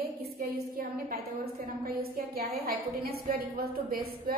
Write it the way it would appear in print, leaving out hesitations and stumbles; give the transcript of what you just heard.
किसका यूज किया हमने? पाइथागोरस थ्योरम का यूज किया। क्या है? Hypotenuse square equal to base square।